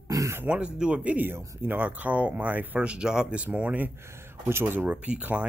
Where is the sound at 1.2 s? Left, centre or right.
Right.